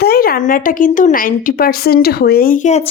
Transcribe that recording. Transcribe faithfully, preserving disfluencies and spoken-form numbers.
তাই রান্নাটা কিন্তু নাইনটি পারসেন্ট হয়েই গেছে।